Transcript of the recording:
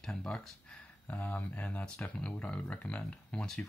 10 bucks, and that's definitely what I would recommend. Once you've